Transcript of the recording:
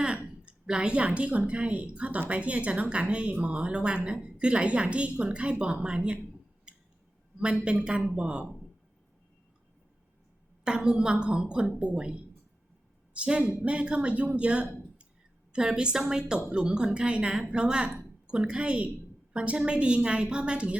หลายอย่างที่คนไข้ข้อต่อไปที่อาจารย์ต้องการให้หมอระวังนะคือหลายอย่างที่คนไข้บอกมาเนี่ย มันเป็นการบอก ตามมุมมองของคนป่วย เช่นแม่เข้ามายุ่งเยอะ therapist ต้องไม่ตกหลุมคนไข้นะ เพราะว่าคนไข้ฟังก์ชันไม่ดีไง พ่อแม่ถึงจะ